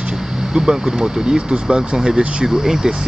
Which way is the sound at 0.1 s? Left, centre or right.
Right.